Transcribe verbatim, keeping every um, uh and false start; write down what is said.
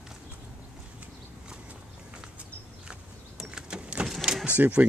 Let's see if we